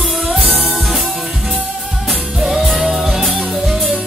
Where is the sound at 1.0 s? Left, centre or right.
Centre.